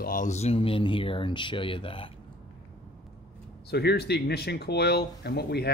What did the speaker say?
I'll zoom in here and show you that. So here's the ignition coil, and what we